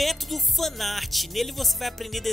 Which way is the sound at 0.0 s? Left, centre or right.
Centre.